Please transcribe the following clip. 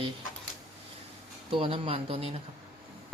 ตัวน้ำมันตัวนี้นะครับ